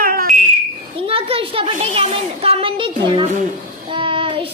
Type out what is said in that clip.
നിങ്ങൾക്ക് ഇഷ്ടപ്പെട്ട കമന്റ് ചെയ്യണം.